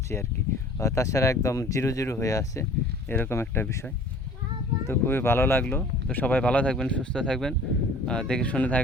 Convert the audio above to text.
আর কি। তাছাড়া একদম জিরো জিরো হয়ে আছে, এরকম একটা বিষয়। তো খুবই ভালো লাগলো। তো সবাই ভালো থাকবেন, সুস্থ থাকবেন, দেখে শুনে থাকবেন।